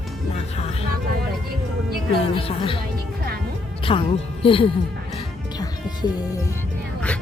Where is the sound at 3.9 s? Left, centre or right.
Left.